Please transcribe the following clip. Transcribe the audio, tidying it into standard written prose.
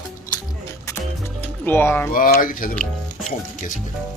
와. 와, 이게 제대로 손 개새끼.